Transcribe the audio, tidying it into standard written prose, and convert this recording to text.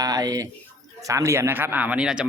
ไอ้สามเหลี่ยมนะครับวันนี้เราจะ